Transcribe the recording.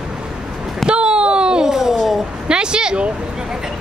ドーン。ナイス。